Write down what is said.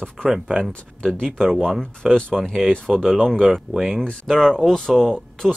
Of crimp, and the deeper one, first one here, is for the longer wings. There are also two